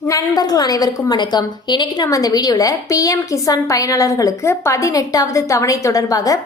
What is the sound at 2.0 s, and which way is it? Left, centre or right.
A woman's voice, left.